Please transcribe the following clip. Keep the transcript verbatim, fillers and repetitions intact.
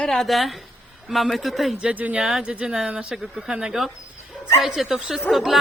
Radę. Mamy tutaj dziadziunia, dziadziunia naszego kochanego. Słuchajcie, to wszystko dla